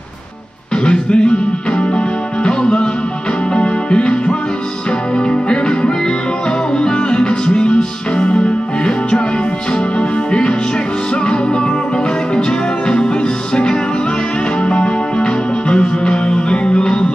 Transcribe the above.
This thing called love, it cries in the cradle all night. It swings, it jives, it shakes all over like a jellyfish. I can't lie it. This little thing called